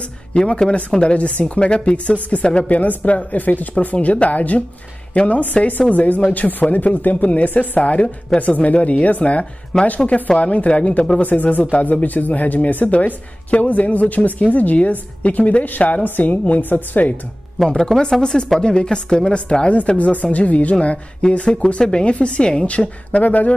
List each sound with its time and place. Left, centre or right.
0.3 s a woman's voice: left
2.7 s a woman's voice: left
7.2 s a woman's voice: left
11.1 s speech: left
12.9 s a woman's voice: left
17.9 s speech: centre
18.2 s a woman's voice: centre; by 23.5 s left